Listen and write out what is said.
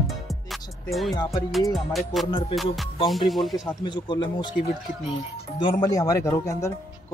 देख सकते हो यहाँ पर ये हमारे कॉर्नर पे जो बाउंड्री वॉल के साथ में जो कॉलम है उसकी विड्थ कितनी है। नॉर्मली हमारे घरों के अंदर।